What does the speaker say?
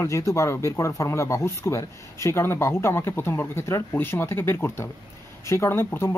যেহেতু বের করার ফর্মুলা বাহু স্কোয়ার, সেই কারণে বাহুটা আমাকে প্রথম বর্গক্ষেত্রের পরিসীমা থেকে বের করতে হবে। সেই কারণে প্রথম